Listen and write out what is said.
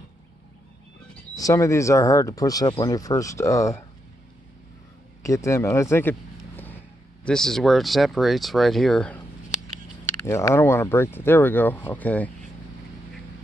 Some of these are hard to push up when you first get them, and I think this is where it separates right here. Yeah, I don't want to break it. There we go. Okay.